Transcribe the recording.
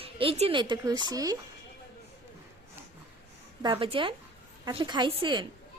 এই জন্যই তো খুশি। বাবাজান, আপনি খাইছেন?